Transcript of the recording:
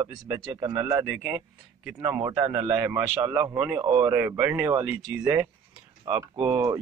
आप इस बच्चे का नल्ला देखें, कितना मोटा नल्ला है माशाअल्लाह, होने और बढ़ने वाली चीज़ है। आपको।